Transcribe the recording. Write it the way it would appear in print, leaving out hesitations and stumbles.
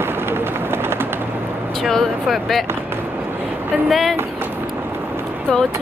Chill for a bit and then go to